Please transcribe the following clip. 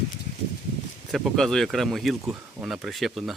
Це показує окрему гілку, вона прищеплена.